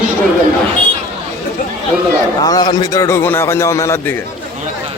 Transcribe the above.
আমরা এখন ভিতরে ঢুকবো না, এখন যাবো মেলার দিকে।